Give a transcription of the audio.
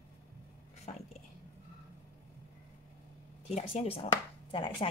放一点，提点鲜就行了。再来下。